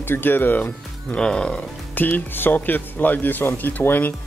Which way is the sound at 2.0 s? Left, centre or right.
Left.